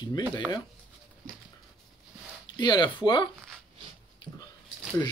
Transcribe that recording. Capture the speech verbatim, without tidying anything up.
Filmé d'ailleurs. Et à la fois,